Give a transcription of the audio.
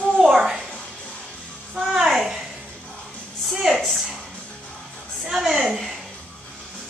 4, 5, 6, 7.